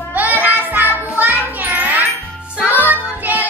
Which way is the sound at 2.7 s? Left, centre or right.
Left.